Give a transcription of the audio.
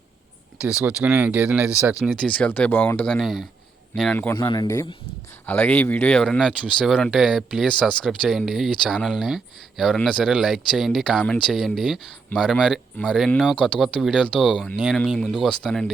తీసుకొచ్చుకుని గేదెలను అయితే సెలక్షన్ చేసి తీసుకెళ్తే బాగుంటుందని నేను అనుకుంటున్నానండి. అలాగే ఈ వీడియో ఎవరైనా చూసేవారు ఉంటే ప్లీజ్ సబ్స్క్రైబ్ చేయండి ఈ ఛానల్ని. ఎవరైనా సరే లైక్ చేయండి, కామెంట్ చేయండి. మరెన్నో కొత్త కొత్త వీడియోలతో నేను మీ ముందుకు వస్తానండి.